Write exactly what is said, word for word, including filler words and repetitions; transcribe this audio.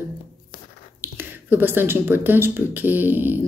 Foi bastante importante porque